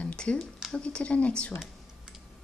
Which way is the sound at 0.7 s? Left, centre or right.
Centre.